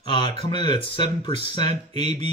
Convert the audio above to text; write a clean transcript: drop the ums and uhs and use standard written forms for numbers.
Coming in at 7% AB.